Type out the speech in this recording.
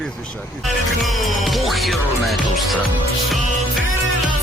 Прізвища. Похеру на эту страну.